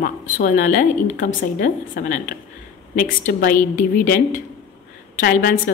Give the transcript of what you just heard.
So அதனால் income side 700. Next by dividend, trial பேலன்ஸில்.